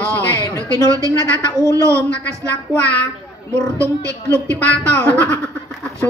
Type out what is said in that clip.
Sige, no kinulding na data ulom nga kaslakwa, murdong tiklog ti pataw. So,